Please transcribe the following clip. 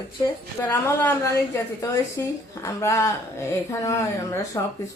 হচ্ছে। এবার আমলও আমরা নির্যাতিত হয়েছি, আমরা এখানে আমরা সব কিছু।